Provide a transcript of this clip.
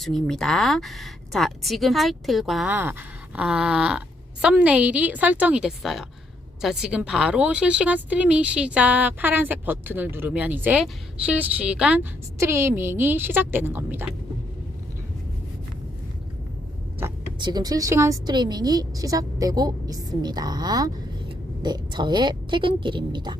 중입니다. 자, 지금 타이틀과 썸네일이 설정이 됐어요. 자, 지금 바로 실시간 스트리밍 시작 파란색 버튼을 누르면 이제 실시간 스트리밍이 시작되는 겁니다. 자, 지금 실시간 스트리밍이 시작되고 있습니다. 네, 저의 퇴근길입니다.